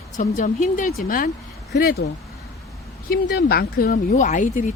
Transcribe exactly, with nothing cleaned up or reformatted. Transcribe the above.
점점 힘들지만 그래도 힘든 만큼 요 아이들이.